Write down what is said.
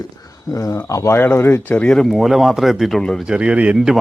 അബായയുടെ ഒരു ചെറിയൊരു മൂല മാത്രമേ എത്തിയിട്ടുള്ളൂ, ഒരു ചെറിയൊരു എൻഡ്.